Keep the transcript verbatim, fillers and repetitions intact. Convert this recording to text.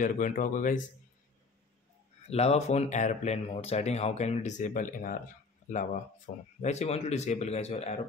We are going to talk, guys, Lava phone airplane mode setting. How can we disable in our Lava phone? Guys, you want to disable, guys, your aeroplane.